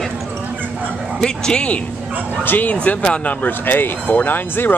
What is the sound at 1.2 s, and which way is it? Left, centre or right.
Speech, centre.